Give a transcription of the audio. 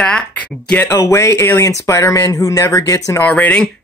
Back. Get away, Alien Spider-Man, who never gets an R rating.